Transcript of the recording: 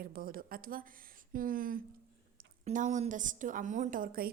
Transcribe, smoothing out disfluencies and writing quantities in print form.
ಇರಬಹುದು, ಅಥವಾ ನಾವೊಂದಷ್ಟು ಅಮೌಂಟ್ ಅವ್ರ ಕೈಗೆ.